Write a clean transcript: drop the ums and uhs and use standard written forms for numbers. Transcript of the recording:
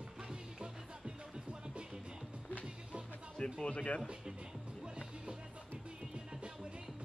Same pose again.